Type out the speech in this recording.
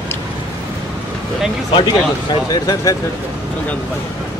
Thank you. हाँ ठीक है, side side side side side.